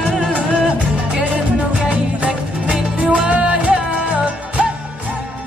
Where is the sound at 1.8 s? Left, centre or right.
Right.